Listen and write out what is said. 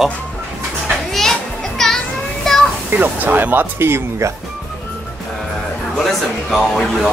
你咁多。啲綠茶有冇得添㗎？如果你食唔夠可以咯。